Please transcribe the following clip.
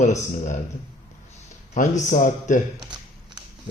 Numarasını verdim. Hangi saatte?